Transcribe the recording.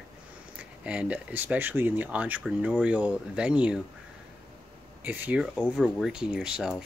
And especially in the entrepreneurial venue, if you're overworking yourself,